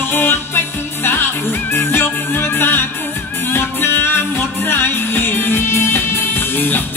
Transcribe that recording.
วงไปถึงซาอุยกมือสาธุหมดน้ำหมดไร เกือบ